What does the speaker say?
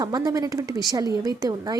సంబంధమైనటువంటి విషయాలు ఏవైతే ఉన్నాయో.